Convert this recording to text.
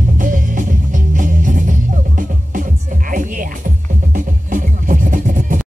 Ah, yeah.